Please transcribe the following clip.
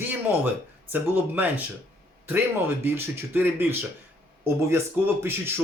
Дві мови — це було б менше. Три мови — більше, чотири — більше. Обов'язково пишіть, що.